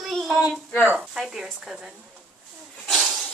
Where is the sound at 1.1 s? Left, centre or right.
Centre.